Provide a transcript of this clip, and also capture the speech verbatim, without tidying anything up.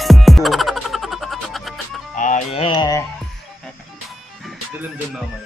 Ah, yeah. Dilim dyan mamaya.